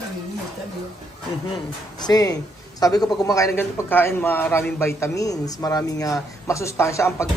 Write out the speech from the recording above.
Kasi, sabi ko pag kumakain ng ganito pagkain, maraming vitamins, maraming masustansya ang pagkain.